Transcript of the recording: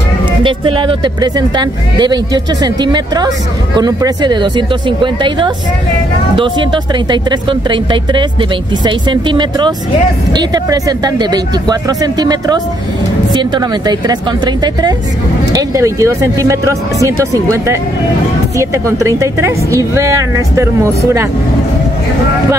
De este lado te presentan de 28 centímetros con un precio de 252, 233,33 de 26 centímetros y te presentan de 24 centímetros 193,33, el de 22 centímetros 157,33. Y vean esta hermosura.